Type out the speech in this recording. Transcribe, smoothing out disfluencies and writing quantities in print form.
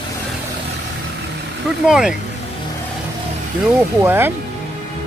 Good morning. You know who I am?